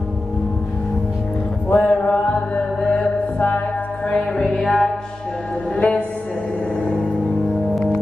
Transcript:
Where rather than fact, create reaction. Listen.